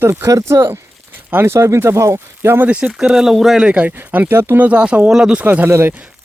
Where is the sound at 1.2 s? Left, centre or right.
Right.